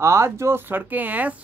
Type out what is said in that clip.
आज जो सड़कें हैं।